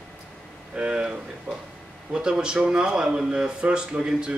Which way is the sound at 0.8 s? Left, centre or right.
Centre.